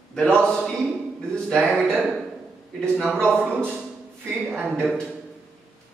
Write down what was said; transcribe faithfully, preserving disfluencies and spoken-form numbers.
Velocity, this is diameter, it is number of flutes, feet and depth.